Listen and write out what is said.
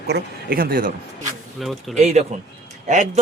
করো, এখান থেকে ধরো। এই দেখুন, একদম।